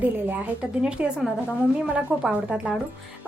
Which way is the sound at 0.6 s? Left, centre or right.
Centre.